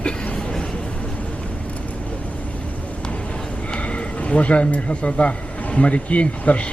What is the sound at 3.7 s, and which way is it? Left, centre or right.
A man's voice, left.